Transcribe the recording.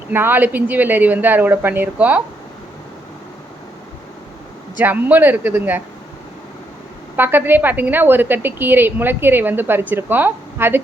4 பிஞ்சு வெள்ளரி வந்து அறுவடை பண்ணியிருக்கோம். ஜம்முன்னு இருக்குதுங்க. பக்கத்துலேயே பார்த்தீங்கன்னா ஒரு கட்டு கீரை, முளைக்கீரை வந்து பறிச்சிருக்கோம். அது.